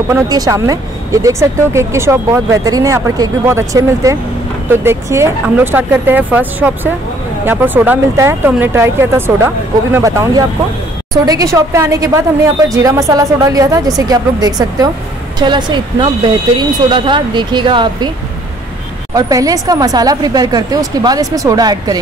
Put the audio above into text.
Open होती है शाम में। ये देख सकते हो केक की शॉप बहुत बेहतरीन है, यहाँ पर केक भी बहुत अच्छे मिलते हैं। तो देखिए हम लोग स्टार्ट करते हैं फर्स्ट शॉप से। यहाँ पर सोडा मिलता है, तो हमने ट्राई किया था सोडा, वो भी मैं बताऊँगी आपको। सोडे की शॉप पे आने के बाद हमने यहाँ पर जीरा मसाला सोडा लिया था, जैसे कि आप लोग देख सकते हो। माशाल्लाह से इतना बेहतरीन सोडा था, देखिएगा आप भी। और पहले इसका मसाला प्रिपेयर करते हैं, उसके बाद इसमें सोडा ऐड करेंगे।